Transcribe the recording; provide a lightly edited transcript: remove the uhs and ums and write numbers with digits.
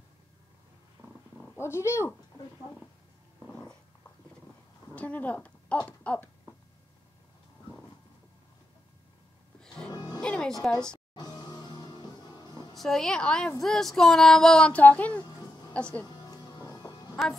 What'd you do? Turn it up. Up, up. Anyways, guys. So, yeah, I have this going on while I'm talking. That's good. I'm